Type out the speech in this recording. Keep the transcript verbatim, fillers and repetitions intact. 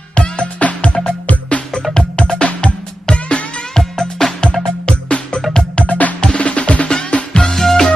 (no speech)